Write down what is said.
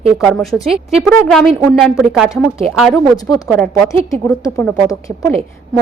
এই কর্মসূচি ত্রিপুরা গ্রামীণ উন্নয়ন পরিকাঠামোকে আরও মজবুত করার পথে একটি গুরুত্বপূর্ণ পদক্ষেপ বলে।